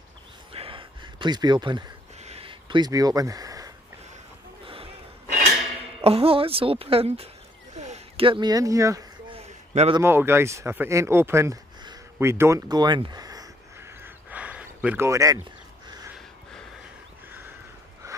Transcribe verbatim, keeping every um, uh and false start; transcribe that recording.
Please be open. Please be open. Oh, it's opened. Get me in here. Remember the motto, guys. If it ain't open, we don't go in. We're going in.